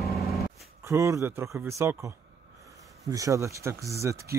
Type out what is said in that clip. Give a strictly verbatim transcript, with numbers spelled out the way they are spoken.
Kurde, trochę wysoko. Wysiadać tak z zetki.